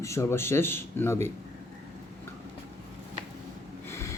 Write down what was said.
সর্বশেষ নবী।